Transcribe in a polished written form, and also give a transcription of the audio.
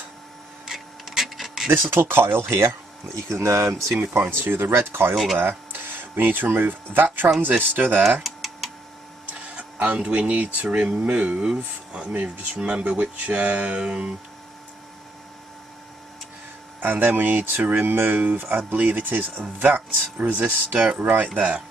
This little coil here that you can see me point to, the red coil there. We need to remove that transistor there, and we need to remove, let me just remember which, and then we need to remove, I believe it is that resistor right there.